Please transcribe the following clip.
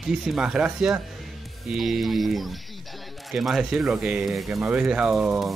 Muchísimas gracias y qué más decirlo, que me habéis dejado.